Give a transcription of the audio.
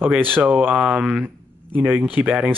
Okay, so you know, you can keep adding